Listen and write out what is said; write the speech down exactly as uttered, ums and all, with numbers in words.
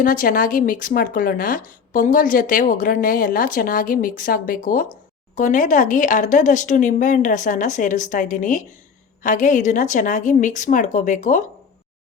ಇದನ್ನು ಚೆನ್ನಾಗಿ ಮಿಕ್ಸ್ ಮಾಡ್ಕೊಳ್ಳೋಣ. ಪೊಂಗಲ್ ಜೊತೆ ಒಗ್ಗರಣೆ ಎಲ್ಲ ಚೆನ್ನಾಗಿ ಮಿಕ್ಸ್ ಆಗಬೇಕು. ಕೊನೆಯದಾಗಿ ಅರ್ಧದಷ್ಟು ನಿಂಬೆಹಣ್ಣು ರಸನ ಸೇರಿಸ್ತಾ ಇದ್ದೀನಿ. ಹಾಗೆ ಇದನ್ನು ಚೆನ್ನಾಗಿ ಮಿಕ್ಸ್ ಮಾಡ್ಕೋಬೇಕು.